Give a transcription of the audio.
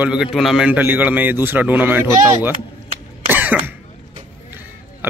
Wicket tournament Aligarh में ये दूसरा टूर्नामेंट होता हुआ।